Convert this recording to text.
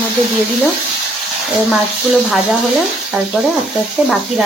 মধ্যে দিয়ে দিল। এবার মাছগুলো ভাজা হলে তারপরে আস্তে আস্তে বাকি।